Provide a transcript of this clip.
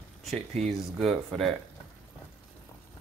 Chickpeas is good for that.